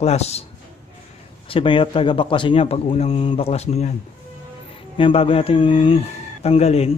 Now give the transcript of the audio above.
Kasi mahirap talaga baklasin niya pag unang baklas mo niyan. Ngayon, bago natin tanggalin,